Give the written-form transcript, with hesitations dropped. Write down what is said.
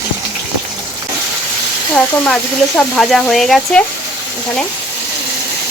দেখো মাছগুলো সব ভাজা হয়ে গেছে এখানে।